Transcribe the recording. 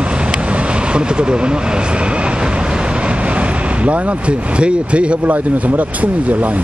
Connecticut Avenue 알았어요. Lying은 they have lied면서 뭐라 to이죠, lying.